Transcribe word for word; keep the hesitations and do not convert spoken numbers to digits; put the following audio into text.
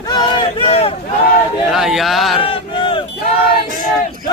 લા યાર.